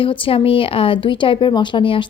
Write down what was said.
হচ্ছে আমি দুই টাইপের মশলা নিয়ে আসছি।